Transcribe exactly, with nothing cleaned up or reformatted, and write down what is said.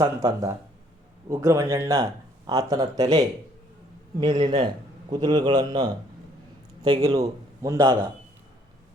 ಅಂತಂದ. ಉಗ್ರ ಮಂಜಣ್ಣ ಆತನ ತಲೆ ಮೇಲಿನ ಕೂದಲುಗಳನ್ನು ತೆಗೆಯಲು ಮುಂದಾದ.